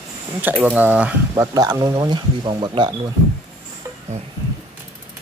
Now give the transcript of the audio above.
Cũng chạy bằng bạc đạn luôn các bác nhé, vi vòng bạc đạn luôn. Đấy.